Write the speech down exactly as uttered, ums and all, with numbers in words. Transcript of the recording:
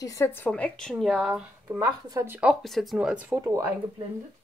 Die Sets vom Action ja gemacht. Das hatte ich auch bis jetzt nur als Foto eingeblendet.